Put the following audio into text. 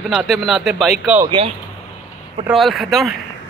बनाते बनाते बाइक का हो गया पेट्रोल ख़त्म।